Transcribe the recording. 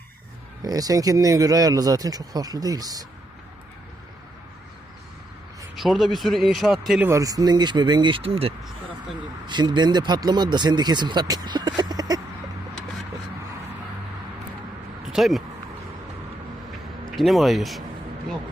Sen kendine göre ayarla, zaten çok farklı değiliz. Şurada bir sürü inşaat teli var. Üstünden geçme. Ben geçtim de. Şu taraftan gel. Şimdi bende patlamadı da sende kesin patlar. Tutayım mı? Yine mi kayıyor? Yok.